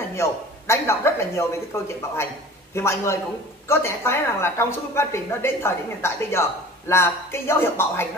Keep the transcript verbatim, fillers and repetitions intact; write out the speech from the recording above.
Là nhiều, đánh động rất là nhiều về cái câu chuyện bạo hành. Thì mọi người cũng có thể thấy rằng là trong suốt quá trình đó đến thời điểm hiện tại bây giờ là cái dấu hiệu bạo hành.